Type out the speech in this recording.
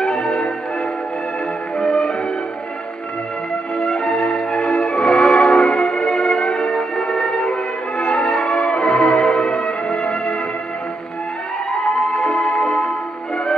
(no speech)